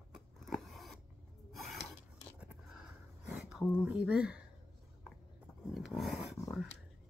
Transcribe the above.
Pull them even. Let me pull a little more.